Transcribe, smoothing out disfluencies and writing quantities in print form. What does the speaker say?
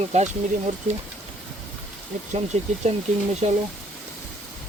કાશ્મીરી મરચું, એક ચમચી કિચન કિંગ મસાલો.